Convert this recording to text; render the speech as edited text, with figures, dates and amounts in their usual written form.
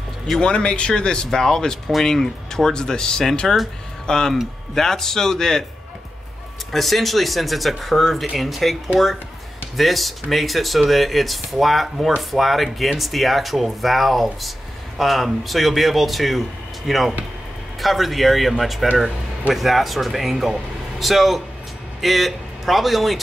You want to make sure this valve is pointing towards the center. That's so that essentially, since it's a curved intake port, this makes it so that it's flat, more flat against the actual valves. So you'll be able to, you know, cover the area much better with that sort of angle. So it probably only